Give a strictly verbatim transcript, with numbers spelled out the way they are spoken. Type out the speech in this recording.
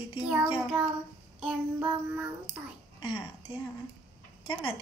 Tiêu cho em bơm móng tay. À thế hả? Chắc là.